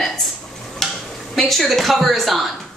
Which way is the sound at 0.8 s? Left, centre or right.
Centre.